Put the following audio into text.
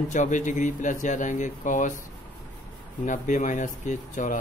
24 degree plus ये आ जाएंगे cos 90 minus के 84।